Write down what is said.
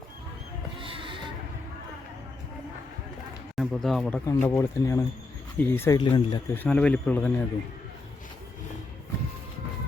അപ്പോൾ അത് അവിടെ കണ്ട പോലെ തന്നെയാണ് ഈ സൈഡിൽ കണ്ടില്ല, അത്യാവശ്യം നല്ല വലിപ്പമുള്ളത് തന്നെയാണ്.